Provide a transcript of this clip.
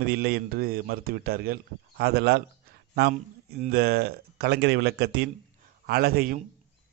இல்லை என்று மறுத்துவிட்டார்கள். ஆதலால் நாம் இந்த கலங்கரை விளக்கத்தின் அழகையும்.